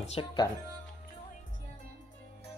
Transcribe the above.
Sắc cạnh.